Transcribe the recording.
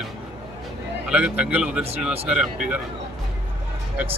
అలాగే తంగెళ్ల ఉదయ్ శ్రీనివాస్ గారు ఎంపీ గారు ఉన్నారు. ఎక్స్.